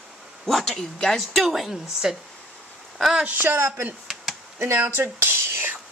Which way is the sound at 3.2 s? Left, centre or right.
Right.